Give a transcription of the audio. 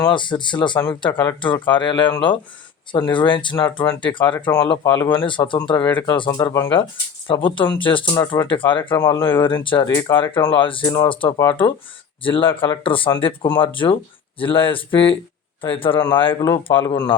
సిరిసిల్ల సంయుక్త collector కార్యాలయంలో నిర్వహించినటువంటి కార్యక్రమాల్లో పాల్గొని స్వతంత్ర వేడుకల సందర్భంగా ప్రభుత్వం చేస్తున్నటువంటి కార్యక్రమాలను వివరించారు. ఈ కార్యక్రమంలో ఆది శ్రీనివాస్తో పాటు జిల్లా కలెక్టర్ సందీప్ కుమార్ జూ, జిల్లా ఎస్పీ తదితర నాయకులు పాల్గొన్నారు.